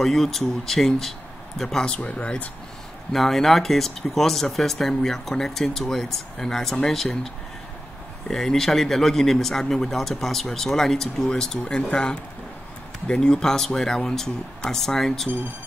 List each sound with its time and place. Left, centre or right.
0.0 s a man's voice: centre
2.0 s speech: left
3.1 s speech: centre
8.3 s a man's voice: centre